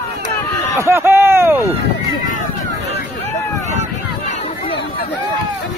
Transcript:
Oh.